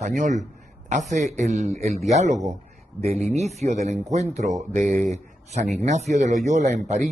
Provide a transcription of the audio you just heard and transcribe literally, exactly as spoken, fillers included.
Español hace el, el diálogo del inicio del encuentro de San Ignacio de Loyola en París.